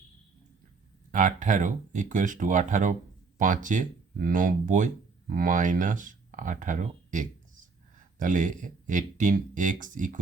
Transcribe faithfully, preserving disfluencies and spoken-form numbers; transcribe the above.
আঠারো equals to আঠারো পাঁচে নব্বই মাইনাস আঠারো এক্স। তাহলে এইটিন এক্স।